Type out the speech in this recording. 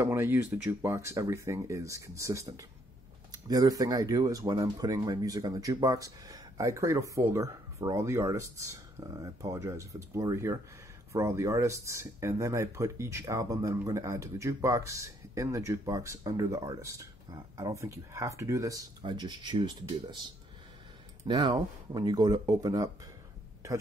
When I use the jukebox, everything is consistent. The other thing I do is when I'm putting my music on the jukebox, I create a folder for all the artists. I apologize if it's blurry here. For all the artists, and then I put each album that I'm going to add to the jukebox in the jukebox under the artist. I don't think you have to do this. I just choose to do this. Now, when you go to open up